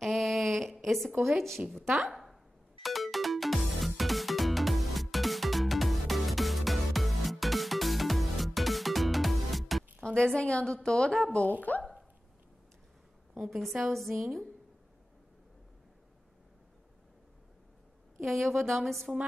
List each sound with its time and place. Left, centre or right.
0.0 s a sound: centre
0.7 s a woman's voice: centre
2.8 s music: centre
10.0 s a woman's voice: centre
11.7 s a woman's voice: left
13.3 s a woman's voice: centre
18.2 s a woman's voice: centre